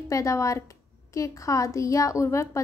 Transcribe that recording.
पैदावार के खाद या उर्वरक।